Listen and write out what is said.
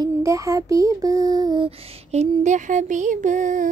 എന്റെ ഹബീബ്, എന്റെ ഹബീബ്.